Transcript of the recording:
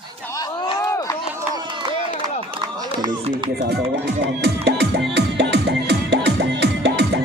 चलिए इसी के साथ ओवर की समाप्ति।